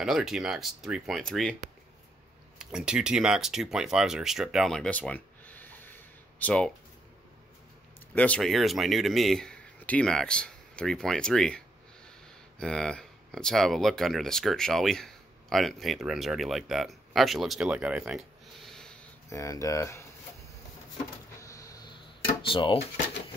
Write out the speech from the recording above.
Another T-Maxx 3.3, and two T-Maxx 2.5s that are stripped down like this one. So this right here is my new to me T-Maxx 3.3. Let's have a look under the skirt, shall we? I didn't paint the rims already like that. Actually looks good like that, I think. And so